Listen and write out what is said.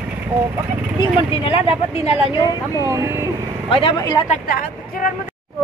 Oh, bakit hindi mo dinala? Dapat dinala nyo. Amon. O, dapat ilatag ta. Picturean mo.